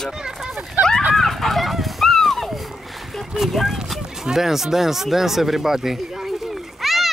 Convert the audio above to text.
Dance, dance, dance, everybody.